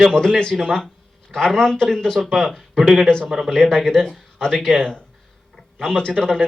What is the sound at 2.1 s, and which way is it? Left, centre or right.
Speech, centre.